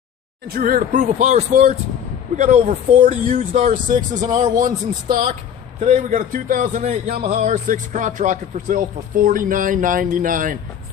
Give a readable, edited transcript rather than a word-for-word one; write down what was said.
Andrew here at Approval Powersports. We got over 40 used R6s and R1s in stock. Today we got a 2008 Yamaha R6 crotch rocket for sale for $49.99.